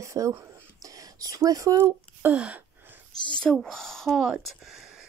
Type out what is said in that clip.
Swiffle, ugh, so hard.